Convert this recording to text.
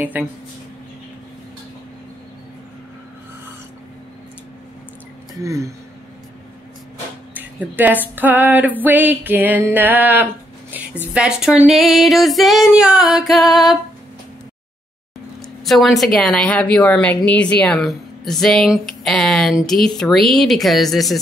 Anything. The best part of waking up is veg tornadoes in your cup. So once again, I have your magnesium, zinc, and D3 because this is